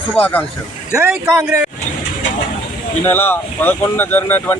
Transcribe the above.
శుభాకాంక్షలు. జై కాంగ్రెస్. ఈ నెల 11న జరిగినటువంటి.